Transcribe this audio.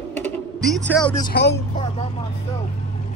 Detail this whole car by myself.